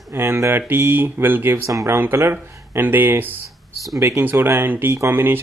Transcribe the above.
And the tea will give some brown color, and the baking soda and tea combination.